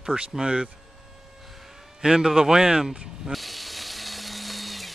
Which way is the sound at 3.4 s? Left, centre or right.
Centre.